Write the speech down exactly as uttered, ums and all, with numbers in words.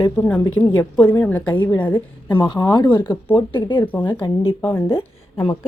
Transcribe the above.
உழைப்பும் நம்பிக்கையும் எப்போதுமே நம்மளை கைவிடாது. நம்ம ஹார்ட் ஒர்க்கை போட்டுக்கிட்டே இருப்போங்க. கண்டிப்பாக வந்து நமக்கு.